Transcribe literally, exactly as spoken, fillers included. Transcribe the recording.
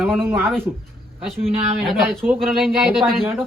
નવાણું નું આવે શું? કશું ના આવે. હેડો. અત્યારે છોકરો લઈને જાય તો ઉપાધિ હેડો.